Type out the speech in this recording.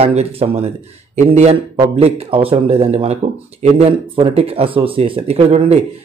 లాంగ్వేజ్కి సంబంధించి. Indian public అవసరం లేదండి మనకు. Indian phonetic association ఇక్కడ చూడండి.